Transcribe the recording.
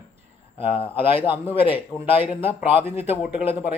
അതായത് അന്ന് വരെ ഉണ്ടായിരുന്ന പ്രാതിനിധ്യ വോട്ടുകൾ എന്ന് പറയുന്നത്.